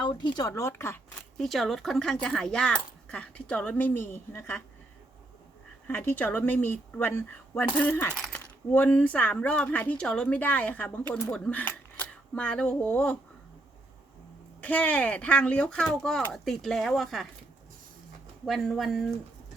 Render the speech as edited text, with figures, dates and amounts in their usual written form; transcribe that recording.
ที่จอดรถค่ะ ที่จอดรถค่อนข้างจะหายากค่ะ ที่จอดรถไม่มีนะคะ หาที่จอดรถไม่มีวันพฤหัสวนสามรอบหาที่จอดรถไม่ได้อะค่ะ บางคนบ่นมา มาแล้วโอ้โห แค่ทางเลี้ยวเข้าก็ติดแล้วอะค่ะ วัน